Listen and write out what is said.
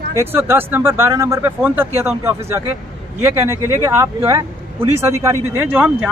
110 number 12 number पे phone तक किया था उनके ऑफिस जाके, ये कहने के लिए कि आप जो है पुलिस अधिकारी भी दें जो हम।